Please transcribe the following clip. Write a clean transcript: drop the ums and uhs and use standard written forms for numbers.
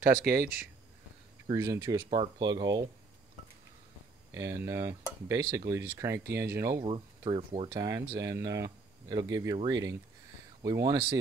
Test gauge screws into a spark plug hole, and basically just crank the engine over 3 or 4 times, and it'll give you a reading. We want to see